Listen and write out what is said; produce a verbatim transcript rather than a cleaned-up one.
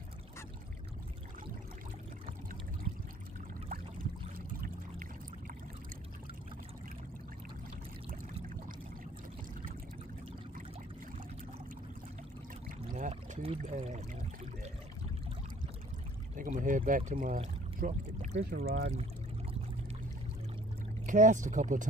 Not too bad, not too bad. I think I'm gonna head back to my truck, get my fishing rod, and cast a couple of times.